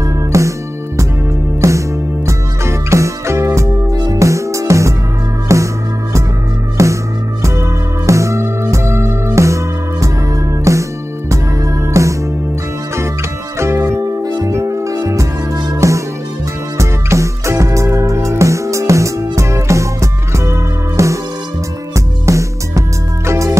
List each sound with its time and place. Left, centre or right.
0.0 s music: right
3.9 s music: right
4.2 s music: right
6.8 s music: right
8.1 s music: right
13.6 s music: right
14.2 s music: right
14.5 s music: right